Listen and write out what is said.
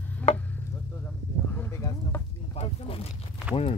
Gostoso, amendoim. Eu não vou pegar, senão não para de comer. Põe aí.